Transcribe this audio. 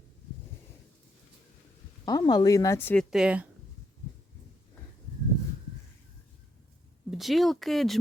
А малина цвіте. Бджілки.